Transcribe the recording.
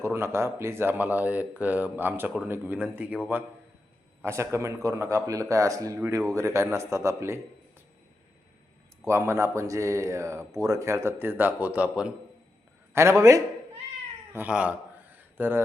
करू नका प्लीज. आम्हाला एक आमच्याकडून एक विनंती की बाबा अशा कमेंट करू नका. आपल्याला काय असलेले व्हिडिओ वगैरे काय नसतात आपले. कॉमन आपण जे पोरं खेळतात तेच दाखवतो आपण, आहे ना बाबे? हां, तर.